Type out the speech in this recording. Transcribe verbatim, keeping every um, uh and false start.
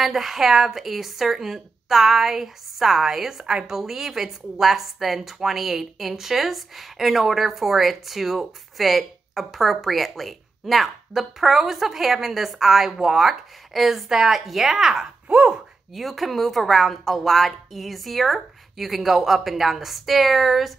And have a certain thigh size. I believe it's less than twenty-eight inches in order for it to fit appropriately. Now, the pros of having this iWalk is that, yeah, whew, you can move around a lot easier. You can go up and down the stairs.